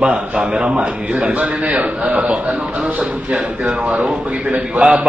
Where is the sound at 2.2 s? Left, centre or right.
Right.